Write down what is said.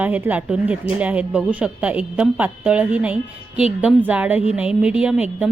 आहेत लाटून घेतलेले आहेत. बघू शकता, एकदम पातळही नाही की एकदम जाडही नाही, मीडियम एकदम.